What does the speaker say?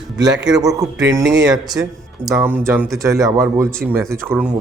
ব্ল্যাকের ওপর খুব ট্রেন্ডিংয়ে যাচ্ছে। দাম জানতে চাইলে আবার বলছি, মেসেজ করুন।